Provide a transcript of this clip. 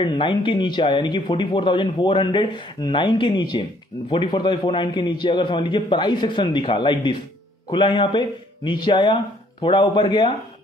के नीचे आया, यानी कि 44,409 के नीचे, 44,409 के नीचे अगर समझ लीजिए प्राइस एक्शन दिखा लाइक this, खुला यहाँ पे, नीचे आया, थोड़ा ऊपर गया।